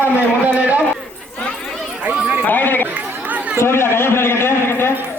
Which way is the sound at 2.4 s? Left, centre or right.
Left.